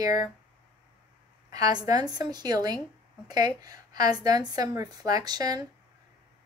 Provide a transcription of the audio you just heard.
Here has done some healing, okay, has done some reflection.